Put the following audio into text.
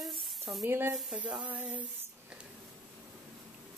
Tell Mila, close your eyes.